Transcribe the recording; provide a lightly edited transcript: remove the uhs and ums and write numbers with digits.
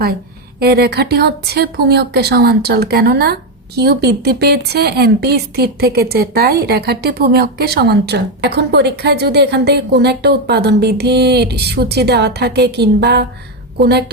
এই রেখাটি হচ্ছে ভূমি অক্ষের সমান্তরাল, কেননা কিউ বৃদ্ধি পেয়েছে, এমপি স্থির থেকেছে, তাই রেখাটি ভূমি অক্ষের সমান্তরাল। এখন পরীক্ষায় যদি এখান থেকে কোনো একটা উৎপাদন বৃদ্ধির সূচি দেওয়া থাকে কিংবা কোনো একটা